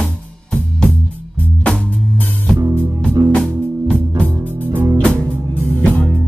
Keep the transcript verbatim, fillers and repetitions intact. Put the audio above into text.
Got.